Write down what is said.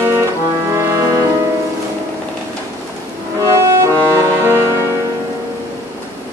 (no speech)